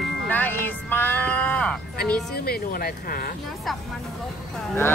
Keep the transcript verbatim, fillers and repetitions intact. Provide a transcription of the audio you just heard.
น่าอีสมาก อันนี้ชื่อเมนูอะไรคะ เนื้อสับมันรสค่ะ